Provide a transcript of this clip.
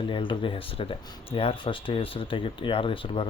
ಎಲ್ರದ್ದು ಹೆಸರಿದೆ. ಯಾರು ಫಸ್ಟ್ ಹೆಸರು ತೆಗಿ, ಯಾರ್ದು ಹೆಸರು.